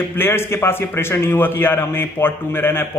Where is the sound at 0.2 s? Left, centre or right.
Left.